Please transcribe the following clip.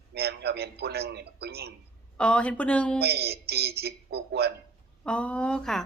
แม่นครับ เห็นผู้หนึ่งนี่ล่ะ ผู้หญิง อ๋อ เห็นผู้หนึ่ง วัย 40 กว่าๆ นี่ อ๋อ ค่ะ